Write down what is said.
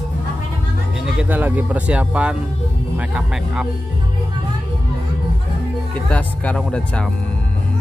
Ini kita lagi persiapan make up make up. Kita sekarang udah jam.